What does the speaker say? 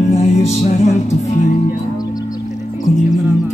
Io sarò al tuo fianco con il mio.